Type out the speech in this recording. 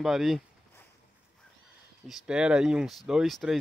Lambari. Espera aí uns 2, 3